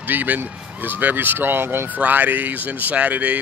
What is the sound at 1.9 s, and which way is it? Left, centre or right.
Speech, right.